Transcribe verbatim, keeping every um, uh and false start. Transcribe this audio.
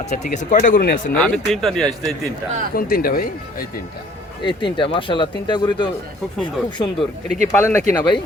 আচ্ছা ঠিক আছে, কয়টা গরু নিয়ে আসছেন ভাই? আমি তিনটা নিয়ে আসছি, এই তিনটা। কোন তিনটা ভাই? এই তিনটা। এই তিনটা, মাশাআল্লাহ, তিনটা গরু তো খুব সুন্দর। খুব সুন্দর। এটা কি পালেন না কিনা ভাই?